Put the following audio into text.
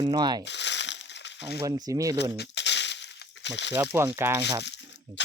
น้อย ของเพิ่นสิมีรุ่นมะเขือพวงกลางครับ